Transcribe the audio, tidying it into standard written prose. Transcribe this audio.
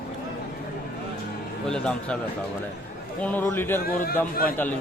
বলে দাম চাবে তা বলে 15 লিটার গরুর দাম 45।